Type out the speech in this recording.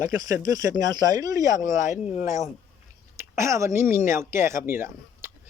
หลังจากเสร็จเวียกเสร็จงานสายอย่างหลายแนว วันนี้มีแนวแก้ครับนี่แหละ